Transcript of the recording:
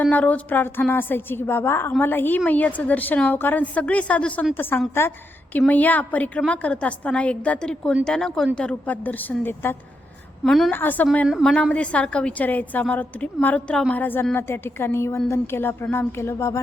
रोज प्रार्थना असायची की बाबा, आम्हाला ही मैयाचं दर्शन व्हावं, कारण सगळे साधू संत सांगतात की मैया परिक्रमा करत असताना एकदा तरी कोणत्या ना कोणत्या रूपात दर्शन देतात. म्हणून असं मनामध्ये सारखा विचार यायचा. मारुतराव महाराजांना त्या ठिकाणी वंदन केलं, प्रणाम केलं बाबा.